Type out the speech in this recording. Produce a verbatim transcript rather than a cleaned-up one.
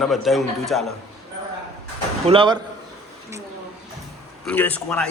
બધા ઊંધું ચાલે. ફુલાવર જયેશ કુમાર.